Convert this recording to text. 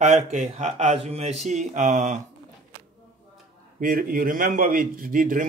Okay, as you may see, you remember we did.